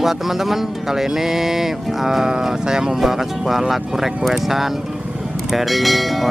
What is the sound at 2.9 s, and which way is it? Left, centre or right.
Speech, centre.